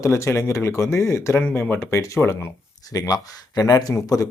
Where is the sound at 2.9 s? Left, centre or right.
Left.